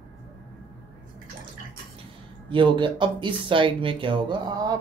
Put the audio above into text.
ये हो गया। अब इस साइड में क्या होगा, आप